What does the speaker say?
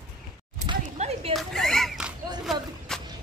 Mari, Mari bee.